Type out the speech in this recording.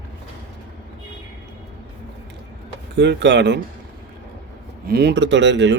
கீழ்காணும் மூன்று தொடர்களும்.